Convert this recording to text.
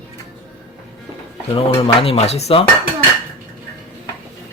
저는 오늘 많이 맛있어? 네.